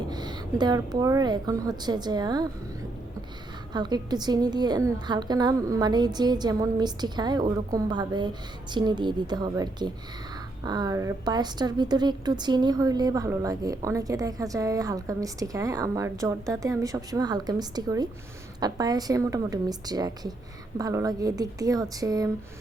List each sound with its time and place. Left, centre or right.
0.1 s a woman's voice: centre
3.7 s a woman's voice: centre